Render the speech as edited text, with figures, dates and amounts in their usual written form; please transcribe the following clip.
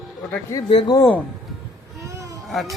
ওটা কি বেগুন? আচ্ছা।